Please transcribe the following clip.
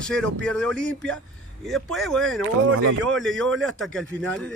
0 pierde Olimpia. Y después, bueno, ole y ole y ole, hasta que al final.